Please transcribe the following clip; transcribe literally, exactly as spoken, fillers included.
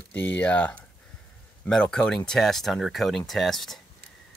The uh, metal coating test, undercoating test.